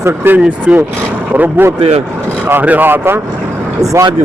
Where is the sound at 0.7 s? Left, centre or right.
Centre.